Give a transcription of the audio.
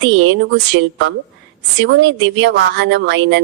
ఏనుగు శిల్పం, శివుని దివ్య వాహనం అయిన.